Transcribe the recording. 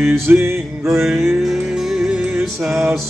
Amazing grace, how